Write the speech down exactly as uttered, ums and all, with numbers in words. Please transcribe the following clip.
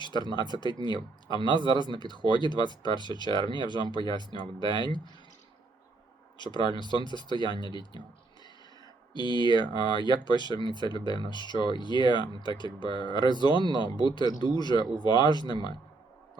чотирнадцяти днів. А в нас зараз на підході двадцять перше червня, я вже вам пояснював, день, що правильно, сонцестояння літнього. І як пише мені ця людина, що є так якби резонно бути дуже уважними.